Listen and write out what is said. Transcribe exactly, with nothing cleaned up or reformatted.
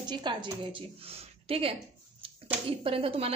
काळजी घ्यायची. ठीक आहे, तर इथपर्यंत तुम्हाला.